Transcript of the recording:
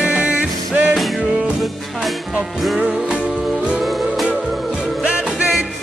They say you're the type of girl that dates.